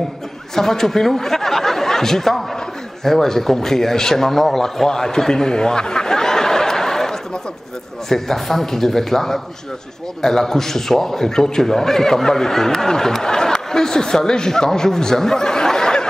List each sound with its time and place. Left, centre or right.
0.6 s a man's voice: centre
4.8 s snicker: centre
8.1 s a man's voice: centre